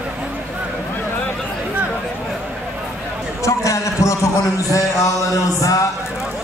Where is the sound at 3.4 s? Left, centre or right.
Left.